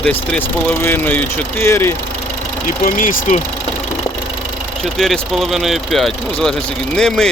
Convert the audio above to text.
Десь 3,5-4 і по місту 4,5-5. Ну, в залежності, не ми.